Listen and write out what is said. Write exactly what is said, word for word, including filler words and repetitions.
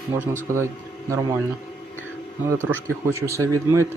Можна сказати, нормально. Але трошки хочу все відмити.